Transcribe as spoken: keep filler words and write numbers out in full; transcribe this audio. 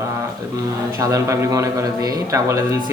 সাধারণ পাবলিক মনে করে যে এই ট্রাভেল এজেন্সি।